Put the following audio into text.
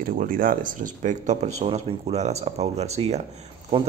Irregularidades respecto a personas vinculadas a Paul García.